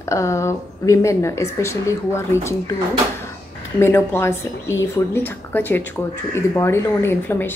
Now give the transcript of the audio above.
Women especially who are reaching to menopause ఈ ఫుడ్ని చక్కగా చేర్చుకోవచ్చు. ఇది బాడీలో ఉండే ఇన్ఫ్లమేషన్.